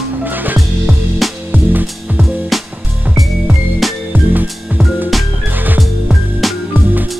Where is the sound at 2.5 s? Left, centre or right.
Centre.